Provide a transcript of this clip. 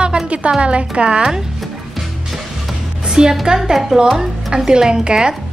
Akan kita lelehkan. Siapkan teflon anti lengket.